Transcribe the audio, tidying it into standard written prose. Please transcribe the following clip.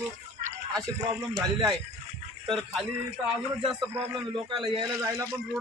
असे प्रॉब्लेम झालेले आहे. तर खाली तर अजूनच जास्त प्रॉब्लेम आहे, लोकांना यायला जायला पण रोड.